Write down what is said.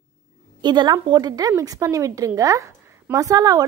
இதெல்லாம் போட்டுட்டு மிக்ஸ் பண்ணி விட்டுருங்க. மசாலாவோட.